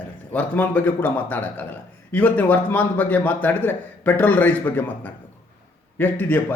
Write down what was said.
ಇರುತ್ತೆ. ವರ್ತಮಾನದ ಬಗ್ಗೆ ಕೂಡ ಮಾತನಾಡೋಕ್ಕಾಗಲ್ಲ. ಇವತ್ತಿನ ವರ್ತಮಾನದ ಬಗ್ಗೆ ಮಾತನಾಡಿದರೆ ಪೆಟ್ರೋಲ್ ರೈಸ್ ಬಗ್ಗೆ ಮಾತನಾಡಬೇಕು. ಎಷ್ಟಿದೆಯಪ್ಪ?